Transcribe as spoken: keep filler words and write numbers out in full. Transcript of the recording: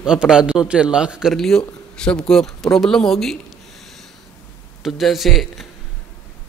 अपराध चाहे लाख कर लियो, सबको प्रॉब्लम होगी। तो जैसे।